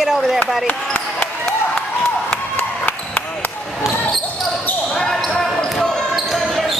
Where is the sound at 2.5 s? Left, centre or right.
Left.